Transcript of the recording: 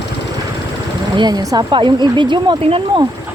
Ayan, yung sapa. Yung i-video mo, tingnan mo.